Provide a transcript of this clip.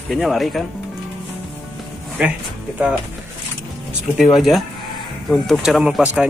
Kayaknya lari kan. Oke, kita seperti itu aja untuk cara melepaskannya.